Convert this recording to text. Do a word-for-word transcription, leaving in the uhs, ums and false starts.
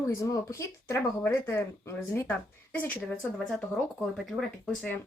Другий зимовий похід треба говорити з літа тисяча дев'ятсот двадцятого року, коли Петлюра підписує.